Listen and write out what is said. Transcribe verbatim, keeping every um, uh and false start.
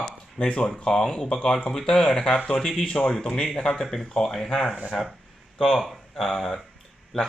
ในส่วนของอุปกรณ์คอมพิวเตอร์นะครับ ตัวที่พี่โชว์อยู่ตรงนี้นะครับจะเป็น Core ไอ ห้า นะครับ ก็ รา